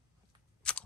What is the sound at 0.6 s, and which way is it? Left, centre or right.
Scissors, centre.